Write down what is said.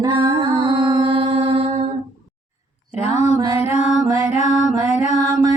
Rama Rama Rama Rama.